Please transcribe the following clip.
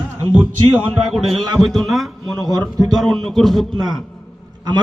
আমি বুঝছি, অন রাগ উঠাইলে লাভ হইতো না। মনে কর তুই তো আর অন্য কোর ফুট না। আমার।